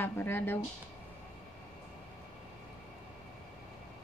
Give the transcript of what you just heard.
Para daw.